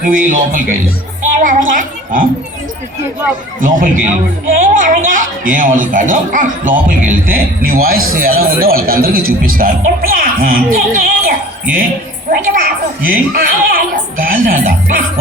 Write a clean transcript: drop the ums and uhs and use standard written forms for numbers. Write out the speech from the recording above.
నువ్వు ఈ లోపలికి వెళ్ళు. ఆ? లోపలికి వెళ్ళు. ఏం అవ్వదు కాదు, లోపలికి వెళ్తే నీ వాయిస్ ఎలా ఉందో వాళ్ళకి అందరికీ చూపిస్తారు. ఆ. ఏ ఏ గాలి రాదా?